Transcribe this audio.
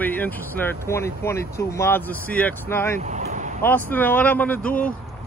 Interested in our 2022 Mazda CX-9. Austin, what I'm gonna do,